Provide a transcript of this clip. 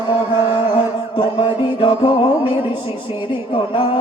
মহান, তোমারই রকমের শিশির কণা।